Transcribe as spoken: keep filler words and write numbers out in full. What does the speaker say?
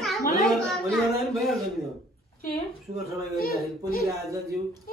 मलाई भोलि गर्दा पनि भइहाल्छ नि त्यो। के? सुगर सफाइ गरिरहेको पोलिरहेको छ जिउ।